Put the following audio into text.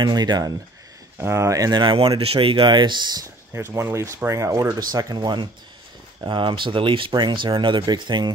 Finally done. And then I wanted to show you guys, here's one leaf spring. I ordered a second one. So the leaf springs are another big thing.